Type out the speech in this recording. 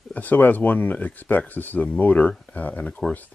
So as one expects, this is a motor, and of course